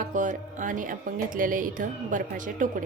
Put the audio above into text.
साखर आणि आपण घेतलेले इथं बर्फाचे तुकडे.